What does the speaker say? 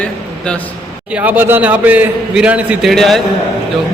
10. કે આ બધાને આપે વિરાણીથી તેડ્યા જો.